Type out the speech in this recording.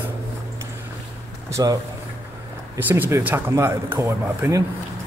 So it seems to be an attack on that at the core, in my opinion.